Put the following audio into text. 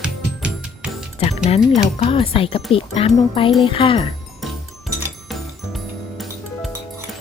จากนั้นเราก็ใส่กะปิตามลงไปเลยค่ะ